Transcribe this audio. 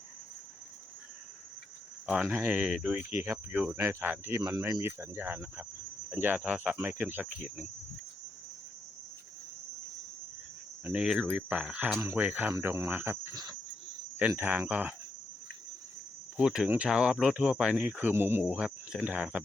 ออนให้ดูอีกทีครับ อยู่ในสถานที่มันไม่มีสัญญาณนะครับ สัญญาณโทรศัพท์ไม่ขึ้นสักขีดหนึ่ง อันนี้ลุยป่าข้ามห้วยข้ามดงมาครับ เส้นทางก็ พูดถึงชาวออฟโรดทั่วไปนี่คือหมูหมูครับ เส้นทางส